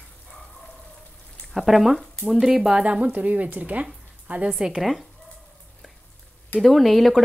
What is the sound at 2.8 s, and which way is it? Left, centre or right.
Speech, right.